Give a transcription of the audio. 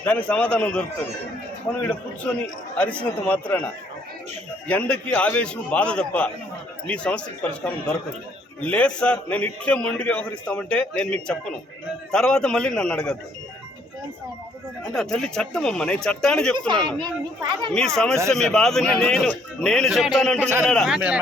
దానికి సమాధానం దొరుకుతుంది. మనం ఇక్కడ కూర్చొని అరిసినంత మాత్రాన ఎండకి ఆవేశం బాధ తప్ప మీ సమస్యకి పరిష్కారం దొరకదు. లేదు సార్, నేను ఇట్లే మొండిగా వ్యవహరిస్తామంటే నేను మీకు చెప్పను, తర్వాత మళ్ళీ నన్ను అడగద్దు. అంటే ఆ తల్లి చట్టం అమ్మ, నేను చట్టాన్ని చెప్తున్నాను. మీ సమస్య మీ బాధని నేను చెప్తానంటున్నాను.